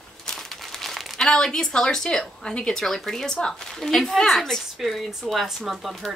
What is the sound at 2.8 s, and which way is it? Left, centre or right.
A woman's voice, centre.